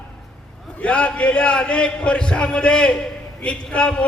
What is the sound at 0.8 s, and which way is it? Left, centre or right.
A man's voice, centre.